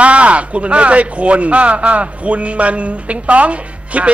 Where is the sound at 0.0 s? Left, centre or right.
Right.